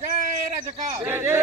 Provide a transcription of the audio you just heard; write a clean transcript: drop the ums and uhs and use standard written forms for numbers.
జై రజక.